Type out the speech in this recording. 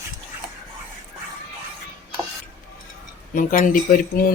നമുക്ക് അണ്ടിപ്പരിപ്പ്.